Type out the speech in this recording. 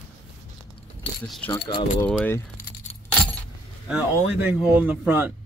Get this junk out of the way. And the only thing holding the front